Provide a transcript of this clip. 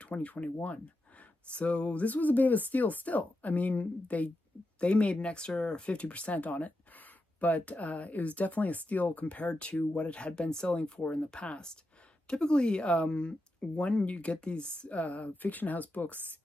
2021. So this was a bit of a steal still. I mean, they made an extra 50% on it, but it was definitely a steal compared to what it had been selling for in the past. Typically, when you get these Fiction House books